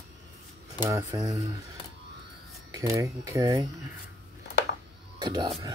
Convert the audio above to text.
Claffin. Okay, okay. Kadabra.